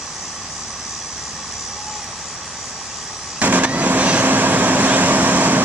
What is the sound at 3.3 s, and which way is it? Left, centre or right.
Vehicle, right.